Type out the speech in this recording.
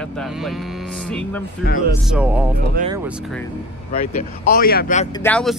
That, like, seeing them through the That was so awful. There was crazy. Right there. Oh yeah, back that was.